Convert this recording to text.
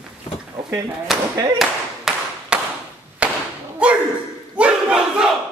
Okay. Okay.